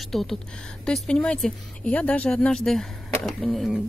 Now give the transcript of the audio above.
Что тут? То есть, понимаете, я даже однажды,